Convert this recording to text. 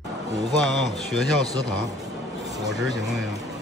午饭啊，学校食堂，伙食行不行？